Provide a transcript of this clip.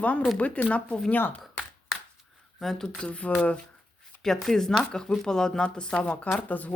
Вам робити на повняк. У мене тут в п'яти знаках випала одна та сама карта з.